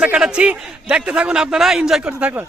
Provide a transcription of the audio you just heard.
কাটাচ্ছি। দেখতে থাকুন আপনারা, এনজয় করতে থাকুন।